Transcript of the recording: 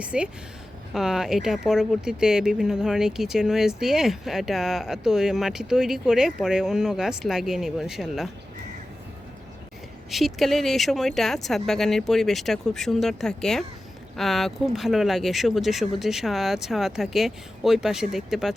এটা পরবর্তীতে বিভিন্ন ধরনের কিচেন ওয়েস্ট দিয়ে এটা তো মাটি তৈরি করে পরে অন্য গাছ লাগিয়ে নেব ইনশাল্লাহ। শীতকালের এই সময়টা ছাদ বাগানের পরিবেশটা খুব সুন্দর থাকে, খুব ভালো লাগে, সবুজে সবুজে ছাওয়া থাকে। ওই পাশে দেখতে পাচ্ছি।